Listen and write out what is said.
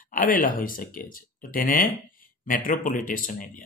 આવેલા હોઈ શકે છે, તો તેને મેટ્રોપોલિટેશન એરિયા.